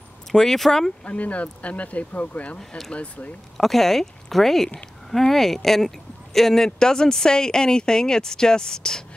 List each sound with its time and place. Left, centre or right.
0.3 s speech: centre
1.0 s speech: left
3.5 s speech: centre